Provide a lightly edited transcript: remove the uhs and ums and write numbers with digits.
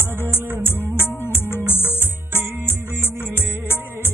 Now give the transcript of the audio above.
காதலனும் தீவினிலே.